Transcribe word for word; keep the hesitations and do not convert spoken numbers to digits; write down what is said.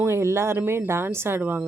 அவங்க எல்லாருமே டான்ஸ் ஆடுவாங்க.